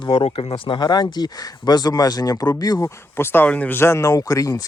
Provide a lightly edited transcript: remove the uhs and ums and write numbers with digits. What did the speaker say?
2 роки в нас на гарантії, без обмеження пробігу, поставлений вже на український.